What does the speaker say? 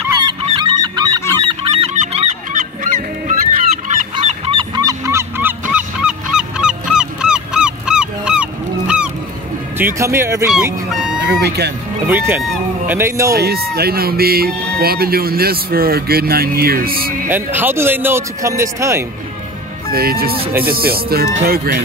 Do you come here every week? Every weekend. Every weekend. And they know. They know me. Well, I've been doing this for a good 9 years. And how do they know to come this time? They just do. Their program.